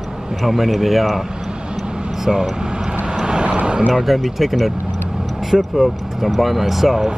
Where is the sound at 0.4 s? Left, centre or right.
Centre.